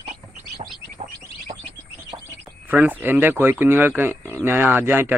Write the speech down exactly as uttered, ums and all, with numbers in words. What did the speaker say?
Friends, എന്റെ കോഴിക്കുഞ്ഞുങ്ങൾക്ക് ഞാൻ ആദ്യമായിട്ടാണ്.